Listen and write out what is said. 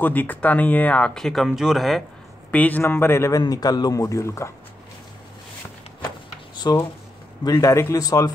को दिखता नहीं है, आंखें कमजोर है, पेज नंबर 11 निकाल लो मॉड्यूल का। So will directly solve.